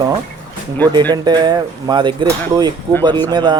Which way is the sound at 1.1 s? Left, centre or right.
Centre.